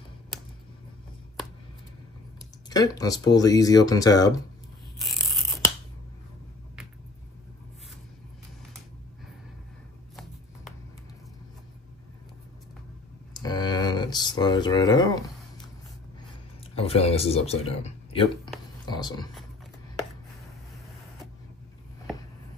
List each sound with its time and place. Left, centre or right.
2.7 s speech: centre
13.3 s a sound: centre
16.7 s speech: centre